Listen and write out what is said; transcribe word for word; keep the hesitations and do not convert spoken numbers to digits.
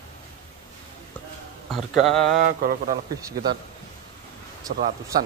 Harga kalau kurang lebih sekitar seratusan.